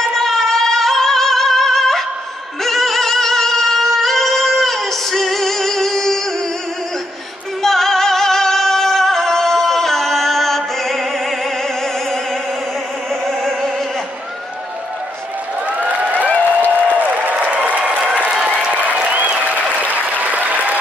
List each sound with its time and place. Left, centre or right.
0.0 s music: centre
2.6 s singing: centre
7.6 s music: centre
13.1 s opera: centre
15.7 s a sound: right
16.3 s a sound: left
16.9 s applause: right
19.0 s applause: right